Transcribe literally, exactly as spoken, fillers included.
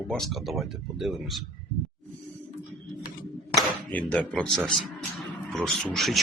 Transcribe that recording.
Ковбаска, давайте подивимося. Іде процес просушечки.